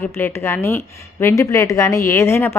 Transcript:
Plate కానీ వెండి plate కానీ ఏదైనా.